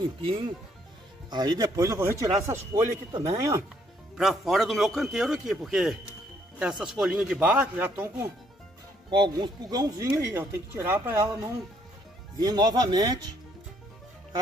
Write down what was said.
Limpinho. Aí depois eu vou retirar essas folhas aqui também, ó, pra fora do meu canteiro aqui, porque essas folhinhas de baixo já estão com alguns pulgãozinhos aí. Eu tenho que tirar para ela não vir novamente.